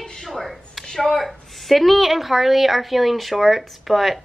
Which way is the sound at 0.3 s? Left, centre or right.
Centre.